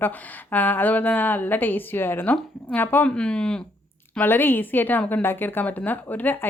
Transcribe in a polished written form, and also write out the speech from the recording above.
കേട്ടോ. അതുപോലെ തന്നെ നല്ല ടേസ്റ്റിയുമായിരുന്നു. അപ്പം വളരെ ഈസി ആയിട്ട് നമുക്ക് ഉണ്ടാക്കിയെടുക്കാൻ പറ്റുന്ന ഒരു